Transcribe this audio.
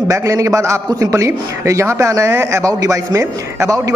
Back लेने के बाद आपको सिंपली यहाँ पे आना है अबाउट डिवाइस में। अबाउट।